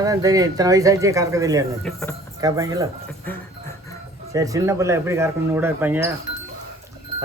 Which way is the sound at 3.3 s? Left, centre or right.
Centre.